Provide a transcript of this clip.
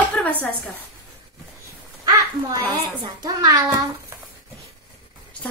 Prva sveska. A moja je zato mala. Šta?